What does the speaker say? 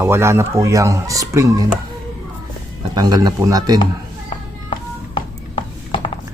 Wala na po yung spring. Yan. Natanggal na po natin.